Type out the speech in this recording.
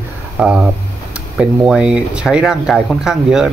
เป็นมวยใช้ร่างกายค่อนข้างเยอะ